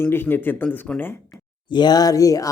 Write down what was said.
English నేను చెప్తాను చూసుకోండి. ARE.